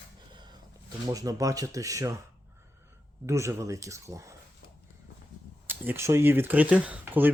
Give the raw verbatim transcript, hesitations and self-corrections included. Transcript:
То можна бачити, що дуже велике скло. Якщо її відкрити, коли